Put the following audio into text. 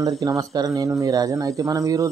అందరికీ నమస్కారం. నేను మీ రాజన్. అయితే మనం ఈరోజు